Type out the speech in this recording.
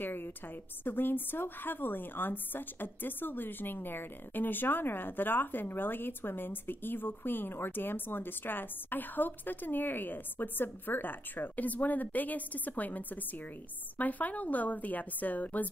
Stereotypes to lean so heavily on such a disillusioning narrative. In a genre that often relegates women to the evil queen or damsel in distress, I hoped that Daenerys would subvert that trope. It is one of the biggest disappointments of the series. My final low of the episode was